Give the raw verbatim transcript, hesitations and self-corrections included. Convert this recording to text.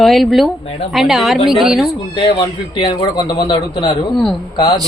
Royal blue and army green. తీసుకుంటే one fifty అని కూడా కొంతమంది అడుగుతున్నారు. కాదు.